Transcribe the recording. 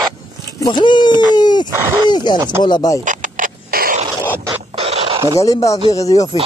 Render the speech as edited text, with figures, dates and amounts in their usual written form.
מחליק, מחליק, יאללה, שמאלה, ביי. מגלים באוויר, איזה יופי.